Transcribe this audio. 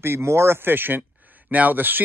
Be more efficient. Now, the